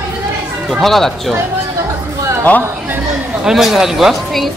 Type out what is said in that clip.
또 화가 났죠. 어? 할머니가 사준 거야?